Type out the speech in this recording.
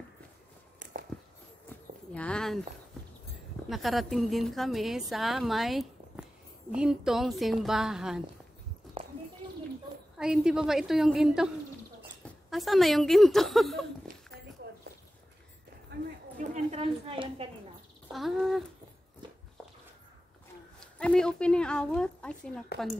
Yan. Nakarating din kami sa may gintong simbahan. Ay, hindi ba ito yung ginto? Asan na yung ginto? Yung entrance na yun kanina. Ah. Ay, may opening hour. Ay, sinakpan.